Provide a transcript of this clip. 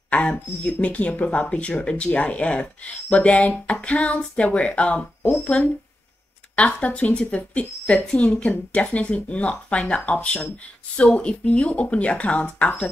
you making your profile picture a GIF. But then accounts that were opened after 2013 can definitely not find that option. So if you open your account after